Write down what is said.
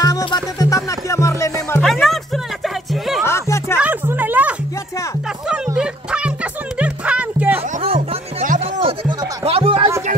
नामो बतेतै तब ना के मरले नहीं मरले। नाम सुनै ला चाहै छी? हां के छै? नाम सुनै ला के छै? त सुन दिल थाम के, सुन दिल थाम के। बाबू बाबू बाबू आज।